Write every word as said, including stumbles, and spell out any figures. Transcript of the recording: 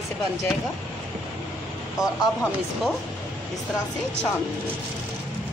से बन जाएगा। और अब हम इसको इस तरह से छान लेंगे।